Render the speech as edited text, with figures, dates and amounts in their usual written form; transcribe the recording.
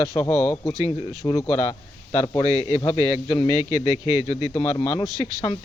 সহ কোচিং শুরু করা, তারপরে এভাবে একজন মেয়েকে দেখে যদি তোমার মানসিক শান্তি।